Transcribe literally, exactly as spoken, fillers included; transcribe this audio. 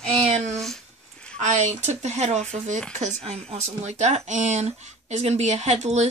And I took the head off of it because I'm awesome like that. And it's gonna be a headless.